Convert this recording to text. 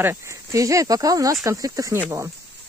Приезжают, пока у нас конфликтов не было.